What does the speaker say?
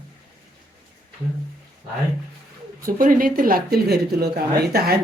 आहे. सुपारी नाही ते लागतील घरी तुला काम इथं आहे.